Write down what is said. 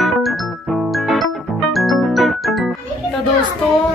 तो दोस्तों।